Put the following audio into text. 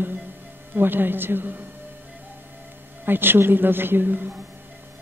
What I do. I truly love you.